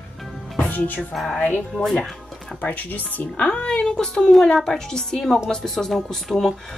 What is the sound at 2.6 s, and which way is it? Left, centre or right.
A woman's voice, left.